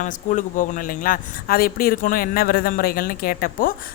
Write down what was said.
ஸ்கூலுக்கு போகணும் இல்லைங்களா, அது எப்படி இருக்கணும், என்ன விரத முறைகள்னு கேட்டப்போ.